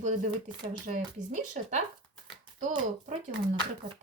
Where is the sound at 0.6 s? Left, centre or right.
Right.